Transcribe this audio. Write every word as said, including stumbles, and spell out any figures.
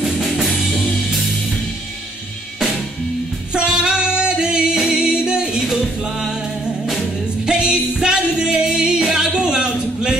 Friday, the eagle flies. Hey, Saturday, I go out to play.